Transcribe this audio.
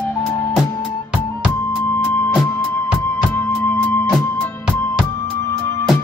(no speech)